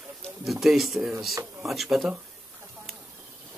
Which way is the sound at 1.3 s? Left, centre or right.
Right.